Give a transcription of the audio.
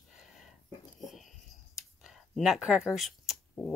Nutcrackers.